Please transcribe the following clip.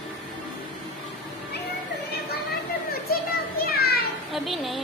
अभी नहीं।